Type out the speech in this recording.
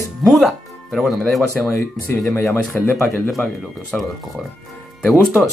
Muda. Pero bueno, me da igual si me llamáis Heldepa, que Heldepa, que lo que os salga de los cojones. ¿Te gusto?